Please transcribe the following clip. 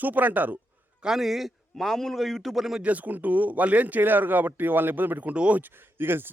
Super అంటారు. కానీ మామూలుగా యూట్యూబర్ల మీద చేసుకుంటూ వాళ్ళు ఏం చేయలేరు కాబట్టి వాళ్ళని ఇబ్బంది పెట్టుకుంటూ ఇక.